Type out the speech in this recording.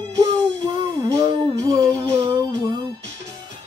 Whoa, whoa, whoa, whoa, whoa, whoa.